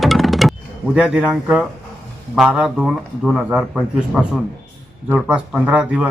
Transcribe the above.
उद्या दिनांक 12/2/2025पासून जवळपास 15 दिवस.